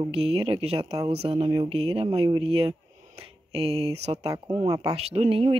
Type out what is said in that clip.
Melgueira, que já tá usando a melgueira, a maioria só tá com a parte do ninho e